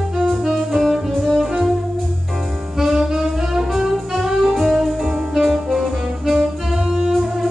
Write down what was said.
(no speech)